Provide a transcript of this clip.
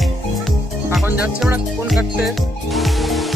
এখন যাচ্ছি আমরা কুপন কাটতে।